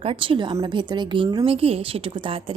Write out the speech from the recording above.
ছিল, আমরা ভেতরে গ্রিন রুমে গিয়ে সেটুকু তাড়াতাড়ি।